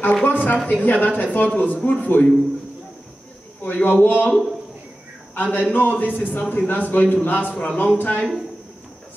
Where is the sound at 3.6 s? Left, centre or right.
Left.